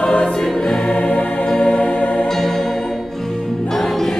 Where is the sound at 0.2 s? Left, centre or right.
Centre; by 2.2 s left.